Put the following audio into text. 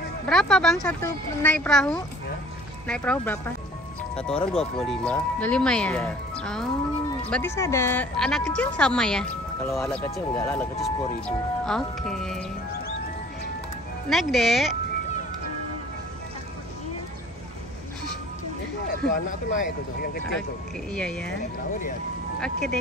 Berapa Bang satu naik perahu? Ya. Naik perahu berapa? Satu orang 25. 25 ya? Iya. Oh, berarti saya ada anak kecil sama ya? Kalau anak kecil enggak lah, anak kecil 10.000. Oke. Naik, Dek. Itu anak tuh naik tuh, yang kecil tuh. Oke, iya ya. Naik perahu dia. Oke deh.